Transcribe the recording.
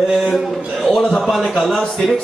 Όλα θα πάνε καλά. Στηρίξτε.